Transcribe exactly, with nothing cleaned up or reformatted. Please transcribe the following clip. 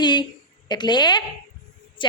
એટલે.